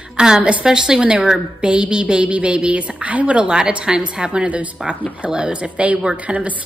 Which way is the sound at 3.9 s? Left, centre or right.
Right.